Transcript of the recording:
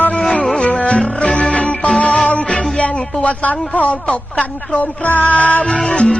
งรุมปองแย่งตัวสังทองตบกันโครมคราม